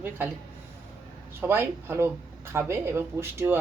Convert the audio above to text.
খালি সবাই ভালো খাবে এবং পুষ্টিও।